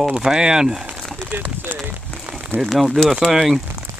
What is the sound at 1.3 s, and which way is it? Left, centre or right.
Speech, right.